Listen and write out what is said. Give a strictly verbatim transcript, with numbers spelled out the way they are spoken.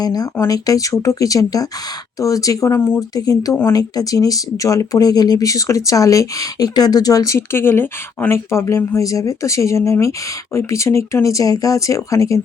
না, অনেকটাই ছোটো কিচেনটা, তো যে কোনো মুহূর্তে কিন্তু অনেকটা জিনিস জল পড়ে গেলে, বিশেষ করে চালে একটু আধটু জল ছিটকে গেলে অনেক প্রবলেম হয়ে যাবে। তো সেই জন্য আমি ওই পিছনে একটুখানি জায়গা আছে, ওখানে কিন্তু।